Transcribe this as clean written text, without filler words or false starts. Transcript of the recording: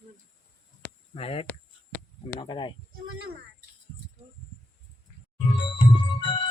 મહેક, એમ ન કરાય. મને માર.